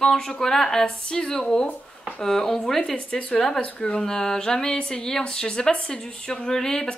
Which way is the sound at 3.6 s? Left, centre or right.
Left.